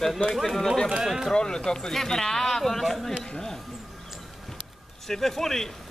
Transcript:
Per noi che non abbiamo controllo è troppo Che difficile. Bravo. Se vai fuori.